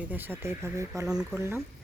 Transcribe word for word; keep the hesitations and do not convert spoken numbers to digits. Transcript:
এদের সাথে এভাবেই পালন করলাম।